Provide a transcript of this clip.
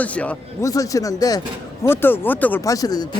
웃으시는데 호떡을 파시는데.